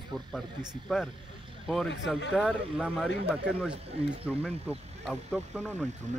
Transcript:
Por participar, por exaltar la marimba, que es nuestro instrumento autóctono, nuestro instrumento.